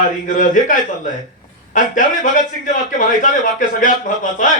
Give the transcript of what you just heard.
इंग्रज, हे काय चाललंय? आणि त्यावेळी भगतसिंग जे वाक्य म्हणायचं, ते वाक्य सगळ्यात महत्वाचं आहे.